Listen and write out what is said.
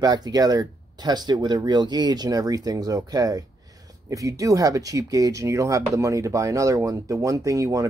Back together, test it with a real gauge, and everything's okay. If you do have a cheap gauge and you don't have the money to buy another one, the one thing you want to